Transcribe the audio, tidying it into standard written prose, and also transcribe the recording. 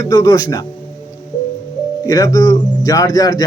তো দোষ না, এরা তো যার যার।